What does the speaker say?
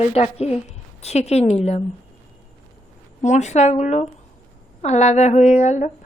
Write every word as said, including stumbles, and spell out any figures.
জলটাকে ছেঁকে নিলাম, মশলাগুলো আলাদা হয়ে গেল।